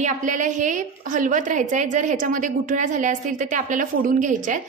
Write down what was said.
आपल्याला हे हलवत राहायचं आहे. जर ह्याच्यामध्ये गुठळ्या झाल्या असतील तर ते आपल्याला फोडून घ्यायच्या आहेत.